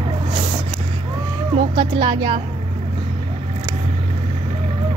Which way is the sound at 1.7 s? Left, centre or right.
Centre.